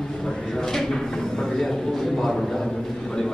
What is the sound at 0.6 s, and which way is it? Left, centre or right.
Speech, centre.